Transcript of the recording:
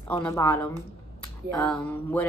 On the bottom. Yeah. What